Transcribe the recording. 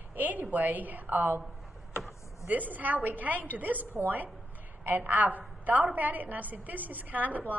Anyway, this is how we came to this point, and I've thought about it, and I said, this is kind of